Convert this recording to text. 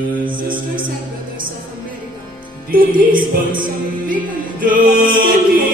Sisters and brothers of America, to these words of Vivekananda.